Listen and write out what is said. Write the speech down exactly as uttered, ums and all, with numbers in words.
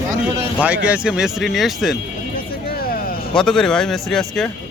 ভাই কি আজকে মেস্ত্রি নিয়ে এসছেন? কত করে ভাই মেস্ত্রি আজকে?